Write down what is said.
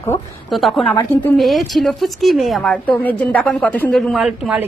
তো তখন আমার কিন্তু মেয়ে ছিল, ফুচকি মেয়ে আমার। তো মেয়ের জন্য দেখো আমি কত সুন্দর রুমাল টুমাল।